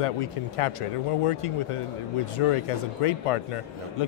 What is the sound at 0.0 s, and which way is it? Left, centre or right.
A man's voice, left.